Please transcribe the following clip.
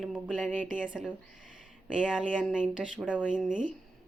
ముగ్గులు అనేటివి అసలు వేయాలి అన్న ఇంట్రెస్ట్ కూడా పోయింది.